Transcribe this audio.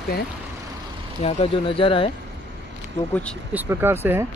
हैं। यहाँ का जो नज़ारा है वो कुछ इस प्रकार से है।